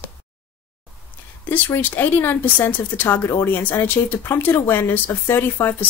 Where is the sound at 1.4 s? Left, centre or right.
Left.